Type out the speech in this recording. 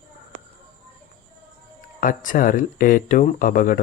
അച്ചാറിൽ ഏറ്റവും അപകടം.